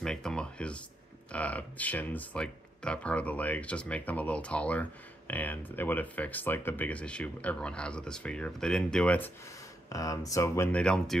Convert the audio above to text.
Make them his shins, like that part of the legs, just make them a little taller, and it would have fixed like the biggest issue everyone has with this figure, but they didn't do it. So when they don't do